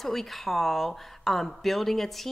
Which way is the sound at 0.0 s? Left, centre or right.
Centre.